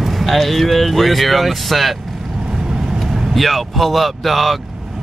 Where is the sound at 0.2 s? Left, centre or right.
Centre.